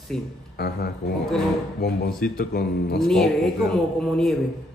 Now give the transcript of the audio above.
Sí. Ajá, como bomboncito con nieve, es como nieve.